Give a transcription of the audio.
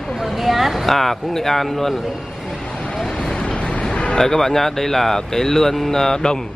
Nghệ An. À, cũng Nghệ An luôn. Đấy các bạn nhá, đây là cái lươn đồng.